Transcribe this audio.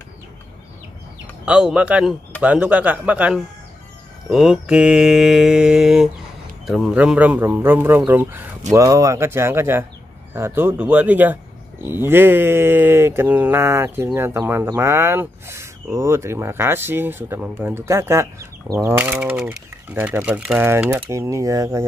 Oh, makan, bantu kakak makan. Oke. Rum rum rum rum rum rum rum. Wow, angkat ya, angkat ya. 1, 2, 3. Yeay, kena akhirnya teman-teman. Oh, terima kasih sudah membantu kakak. Wow, udah dapat banyak ini ya.